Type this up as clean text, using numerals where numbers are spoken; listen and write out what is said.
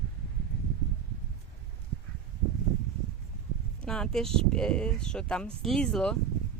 А, ти ж що там, злізло?